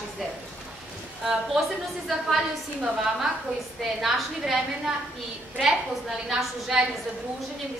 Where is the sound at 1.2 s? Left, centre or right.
Centre.